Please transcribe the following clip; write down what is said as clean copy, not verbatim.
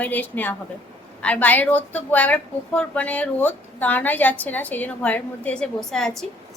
Rest নেওয়া হবে। আর বাইরে রোদ তো এবারে প্রখর, মানে রোদ দাঁড়ানোই যাচ্ছে না, সেই জন্য ঘরের মধ্যে এসে বসে আছি।